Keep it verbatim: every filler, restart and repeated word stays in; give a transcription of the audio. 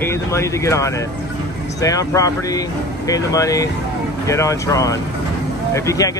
Pay the money to get on it. Stay on property, pay the money, get on Tron. If you can't get